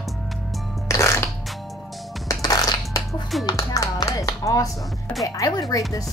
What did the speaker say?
Holy cow, that is awesome. Okay, I would rate this